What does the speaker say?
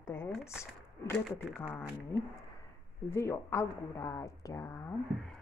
Για το τηγάνι, 2 αγκουράκια.